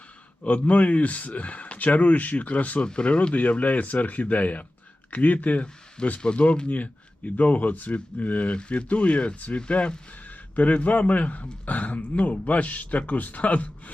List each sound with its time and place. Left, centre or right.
0.4 s speech: left
2.8 s speech: left
6.1 s speech: left
10.2 s a man's voice: left